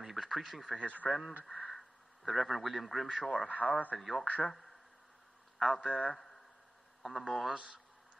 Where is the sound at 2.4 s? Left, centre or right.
Centre.